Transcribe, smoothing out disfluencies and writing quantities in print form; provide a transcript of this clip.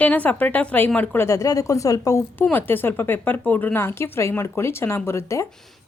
ಮೊಟ್ಟೆನ ಸಪ್ರೇಟಾಗಿ ಫ್ರೈ ಮಾಡ್ಕೊಳ್ಳೋದಾದರೆ ಅದಕ್ಕೊಂದು ಸ್ವಲ್ಪ ಉಪ್ಪು ಮತ್ತು ಸ್ವಲ್ಪ ಪೆಪ್ಪರ್ ಪೌಡ್ರನ್ನ ಹಾಕಿ ಫ್ರೈ ಮಾಡ್ಕೊಳ್ಳಿ, ಚೆನ್ನಾಗಿ ಬರುತ್ತೆ.